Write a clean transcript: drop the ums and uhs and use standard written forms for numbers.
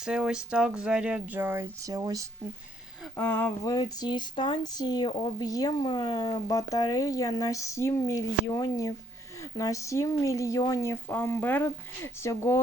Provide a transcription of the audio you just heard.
Це ось так заряджається. Ось в цій станції об'єм батареї на 7 мільйонів, на 7 мільйонів ампер. Всього.